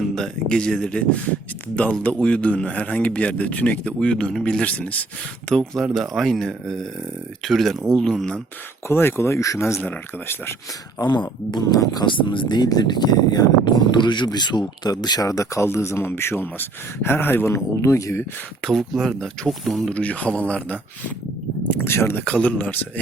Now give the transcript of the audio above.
Da geceleri işte dalda uyuduğunu, herhangi bir yerde tünekte uyuduğunu bilirsiniz. Tavuklar da aynı türden olduğundan kolay kolay üşümezler arkadaşlar. Ama bundan kastımız değildir ki yani dondurucu bir soğukta dışarıda kaldığı zaman bir şey olmaz. Her hayvanın olduğu gibi tavuklar da çok dondurucu havalarda dışarıda kalırlarsa.